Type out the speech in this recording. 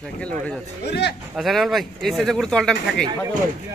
Cycle উঠে যাচ্ছে। আচ্ছা নাল ভাই, এই সাইজে গরু তো অল টাইম থাকেই।